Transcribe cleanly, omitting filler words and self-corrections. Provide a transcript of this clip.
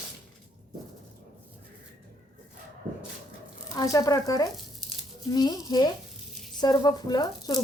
अशा प्रकारे मी हे सर्व फुलं.